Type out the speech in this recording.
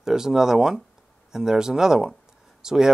There's another one, and there's another one. So we have